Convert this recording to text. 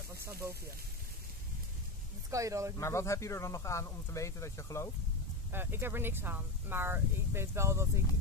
Want het staat boven je. Dat kan je dan ook niet doen. Maar wat heb je er dan nog aan om te weten dat je gelooft? Ik heb er niks aan, maar ik weet wel dat ik